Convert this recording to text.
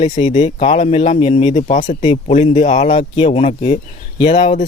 செய்து காலமெல்லாம் என் மீது பாசத்தை பொழிந்து ஆளாக்கிய உனக்கு ஏதாவது